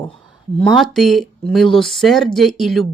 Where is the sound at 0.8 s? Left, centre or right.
Centre.